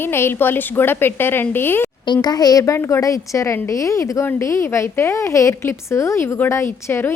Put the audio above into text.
Nail polish కూడా పెట్టారండి. ఇంకా హెయిర్ బ్యాండ్ కూడా ఇచ్చారండి. ఇదిగోండి, ఇవైతే హెయిర్ క్లిప్స్, ఇవి కూడా ఇచ్చారు.